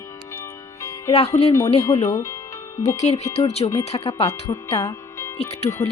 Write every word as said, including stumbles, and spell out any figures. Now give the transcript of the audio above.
রাহুলের মনে হলো বুকের ভেতর জমে থাকা পাথরটা একটু হলে।